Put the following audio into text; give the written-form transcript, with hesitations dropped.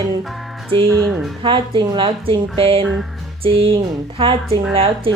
นจริง ถ้าจริงแล้วจริงเป็นจริง ถ้าจริงแล้วจริง